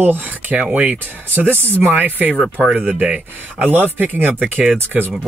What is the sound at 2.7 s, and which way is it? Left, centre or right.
Speech, right.